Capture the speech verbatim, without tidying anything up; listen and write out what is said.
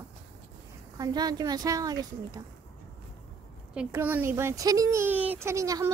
감사하지만 사용하겠습니다. 자, 그러면 이번엔 체리니, 체리니 한번.